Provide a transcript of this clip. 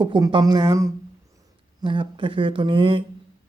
ควบคุมปั๊มน้ำ นะครับ ก็คือตัวนี้